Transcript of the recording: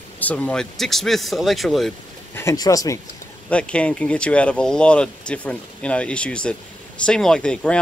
Some of my Dick Smith Electrolube, and trust me, that can get you out of a lot of different, you know, issues that seem like they're ground.